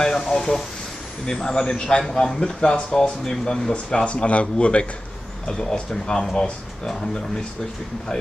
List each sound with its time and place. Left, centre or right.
0.0 s a sound: centre
1.2 s speech: centre
3.7 s speech: left